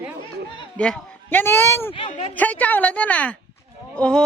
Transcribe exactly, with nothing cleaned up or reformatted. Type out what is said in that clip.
เดี๋ยวยานิงใช่เจ้าแล้วเนี่ยน่ะ โอ้โห